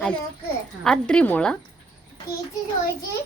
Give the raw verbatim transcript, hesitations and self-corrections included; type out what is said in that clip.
നോക്ക്. അദ്രി മോള. ടീച്ചർ ചോദിച്ച്.